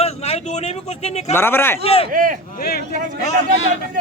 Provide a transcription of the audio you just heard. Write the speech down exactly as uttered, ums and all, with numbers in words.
नाही, दोन्ही बी कुस्ती निकाल. बरोबर आहे.